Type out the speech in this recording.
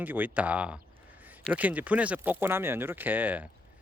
옮기고 있다. 이렇게 이제 분해서 뽑고 나면 이렇게.